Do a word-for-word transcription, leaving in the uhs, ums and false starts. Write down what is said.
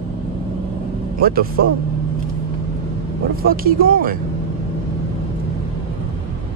What the fuck? Where the fuck he going?